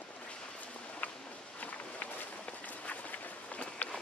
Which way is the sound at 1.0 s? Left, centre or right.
Left.